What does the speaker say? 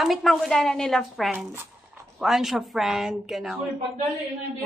Gamit man gud na nila, friend. Kuan siya, friend, kanang. Uy, pagdali na.